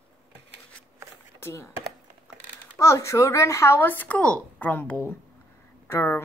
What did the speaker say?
Damn. Well, children, how was school? Grumble.